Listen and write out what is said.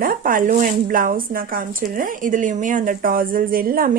பல்லு and blouse நான் காமிச்சிடுறேன். இதுலேயுமே அந்த டாசல்ஸ் எல்லாமே.